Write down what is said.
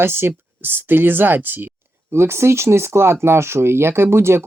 Засіб стилізації. Лексичний склад нашої, як і будь-якої.